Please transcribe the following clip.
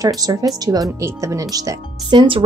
Surface to about 1/8 of an inch thick. Since